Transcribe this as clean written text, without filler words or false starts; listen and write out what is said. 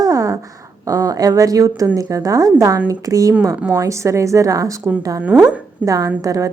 Ever youth ఉంది కదా, దాన్ని క్రీమ్ మాయిశ్చరైజర్ రాసుకుంటాను. దాని తర్వాత.